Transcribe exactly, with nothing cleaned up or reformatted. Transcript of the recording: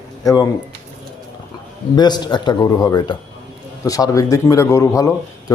এবং বেস্ট একটা গরু হবে এটা। তো সার্বিক দিক মিলে গরু ভালো। কেউ।